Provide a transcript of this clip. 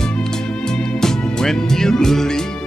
When you leave.